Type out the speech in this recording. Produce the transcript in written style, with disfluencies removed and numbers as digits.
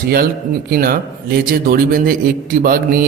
শিয়াল কিনা লেজে দড়ি বেঁধে একটি বাঘ নিয়ে।